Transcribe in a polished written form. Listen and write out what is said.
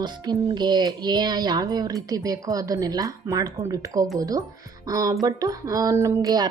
ಸ್ಕಿನ್ಗೆ ಯಾವ್ಯಾವ ರೀತಿ ಬೇಕೋ ಅದನ್ನೆಲ್ಲ ಮಾಡ್ಕೊಂಡು ಇಟ್ಕೋಬೋದು. ಬಟ್ಟು ನಮಗೆ.